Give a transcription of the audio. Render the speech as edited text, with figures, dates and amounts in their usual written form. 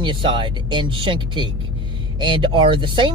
Side in Chincoteague and are the same